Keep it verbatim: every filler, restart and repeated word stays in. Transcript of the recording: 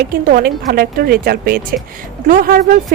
কিন্তু অনেক ভালো একটা রেজাল্ট পেয়েছে। Glow herbal.